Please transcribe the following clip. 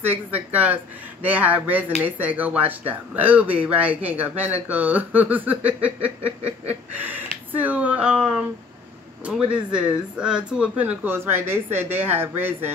Six of Cups. They have risen. They said go watch the movie, right? King of Pentacles. What is this? Two of Pentacles, right? They said they have risen.